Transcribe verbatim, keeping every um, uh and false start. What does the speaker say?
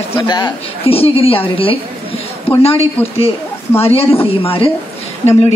கிருஷ்ணகிரி அவர்களை பொன்னாடை போர்த்து மரியாதை செய்யுமாறு நம்மளுடைய.